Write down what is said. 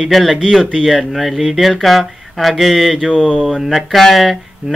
needle लगी होती है, नीडल का आगे जो नक्का है,